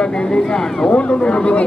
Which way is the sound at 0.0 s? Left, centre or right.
Left.